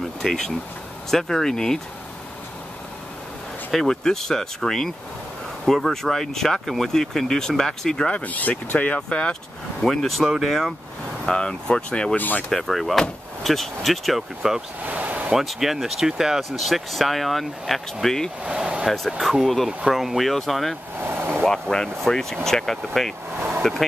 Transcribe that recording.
Instrumentation. Is that very neat? Hey, with this screen, whoever's riding shotgun with you can do some backseat driving. They can tell you how fast, when to slow down. Unfortunately, I wouldn't like that very well. Just joking, folks. Once again, this 2006 Scion XB has the cool little chrome wheels on it. I'll walk around it for you so you can check out the paint. The paint.